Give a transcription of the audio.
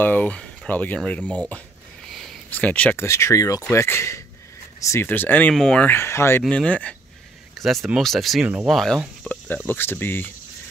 Probably getting ready to molt. Just gonna check this tree real quick, see if there's any more hiding in it, because that's the most I've seen in a while, but that looks to be